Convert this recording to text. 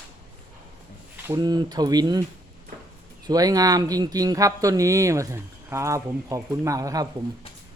คุณทวิน สวยงามจริง ๆ ครับต้นนี้มาสั่นครับผมขอบคุณมากครับผม